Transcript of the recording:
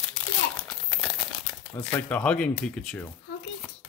Yeah. That's like the hugging Pikachu. Hugging.